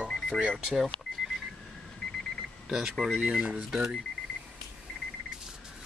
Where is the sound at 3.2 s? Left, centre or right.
Centre.